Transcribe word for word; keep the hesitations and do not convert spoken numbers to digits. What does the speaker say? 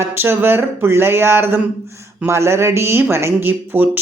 மற்றவர் பிள்ளையார்தம் மலரடி வணங்கிப் போற்றி.